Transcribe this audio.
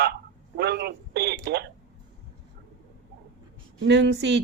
147 14